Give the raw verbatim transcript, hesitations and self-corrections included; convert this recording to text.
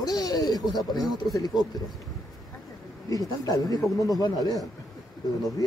Lejos aparecen otros helicópteros. Dije, están tan lejos, no nos van a ver. Pero nos vieron.